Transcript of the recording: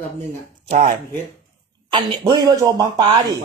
ดับหนึ่งอ่ะ ใช่ เพชร อันนี้เฮ้ยผู้ชมบางปลาดิ